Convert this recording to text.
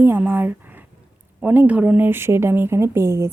আমার অনেক ধরনের শেড আমি এখানে পেয়ে গেছি।